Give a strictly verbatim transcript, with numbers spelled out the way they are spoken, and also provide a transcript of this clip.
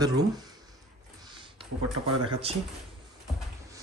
Room, উপরটা পরে দেখাচ্ছি।